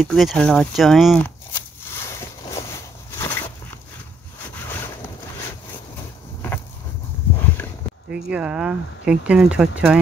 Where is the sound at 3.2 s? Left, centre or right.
Centre.